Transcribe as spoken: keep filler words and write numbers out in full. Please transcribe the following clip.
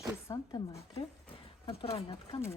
шість сантиметрів, натуральна тканина.